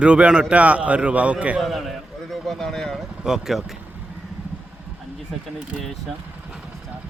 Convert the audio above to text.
രൂപയാണ് കേട്ടാ, 1 രൂപ. ഓക്കെ. 1 രൂപ നാണയമാണ്. Okay okay. 5 സെക്കൻഡിന് ശേഷം.